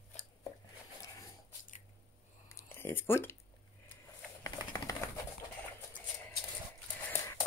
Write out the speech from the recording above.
Ist gut.